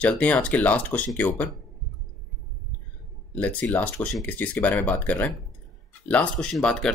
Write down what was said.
चलते हैं आज के लास्ट क्वेश्चन के ऊपर। Let's see last question किस चीज़ के बारे में बात कर रहे हैं। लास्ट क्वेश्चन बात करता